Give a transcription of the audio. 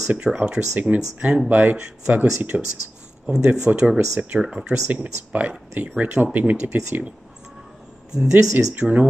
Receptor outer segments and by phagocytosis of the photoreceptor outer segments by the retinal pigment epithelium. This is journal.